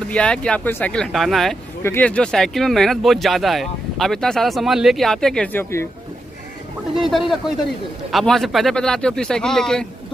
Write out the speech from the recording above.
दिया है कि आपको साइकिल हटाना है, क्योंकि जो साइकिल में मेहनत बहुत ज़्यादा है। आप इतना सारा सामान लेके आते कैसे हो फिर? इधर ही रखो, इधर ही। आप वहाँ से पैदल पैदल आते हो फिर साइकिल लेके?